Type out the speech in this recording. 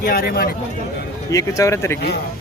2174 की.